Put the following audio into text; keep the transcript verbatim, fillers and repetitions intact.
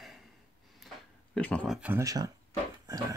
Where's my finisher?